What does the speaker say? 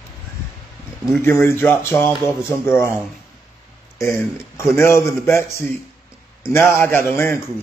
We were getting ready to drop Charles off at some girl house. And Cornell's in the back seat. Now I got a Land Cruiser.